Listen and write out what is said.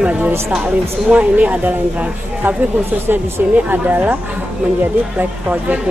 Majelis Taklim, semua ini adalah interaksi. Tapi khususnya di sini adalah menjadi flag project.